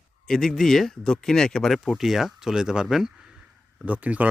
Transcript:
এদিক দিয়ে দক্ষিণে একেবারে পটিয়া চলে যেতে পারবেন, দক্ষিণ।